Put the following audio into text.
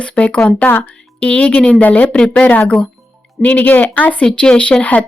ಬೇಕು ಅಂತ ಈಗಿನಿಂದಲೇ ಪ್ರಿಪೇರ್ ಆಗು. ನಿನಗೆ ಆ ಸಿಚುಯೇಷನ್.